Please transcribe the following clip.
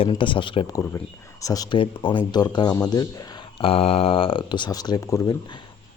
চ্যানেলটা সাবস্ক্রাইব করবেন। সাবস্ক্রাইব অনেক দরকার আমাদের, তো সাবস্ক্রাইব করবেন।